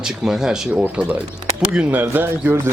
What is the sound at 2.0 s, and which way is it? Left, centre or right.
Speech, right.